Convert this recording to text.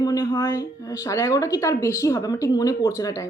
মনে হয় 11:30 কি তার বেশি হবে, আমার ঠিক মনে পড়ছে না টাইম।